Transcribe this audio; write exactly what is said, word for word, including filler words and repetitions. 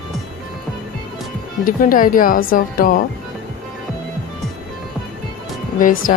Different ideas of top, very stylish.